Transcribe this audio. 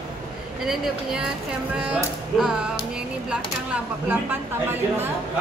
And then dia punya kamera yang ni belakang lah, 48 tambah 5.